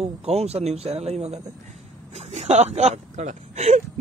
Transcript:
कौन सा news channel है, मगा।